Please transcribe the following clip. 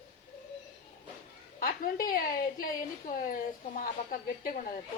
అట్నుండి ఇట్లా ఎన్నికి వేసుకోమా, ఆ పక్క గట్టిగా ఉండదు.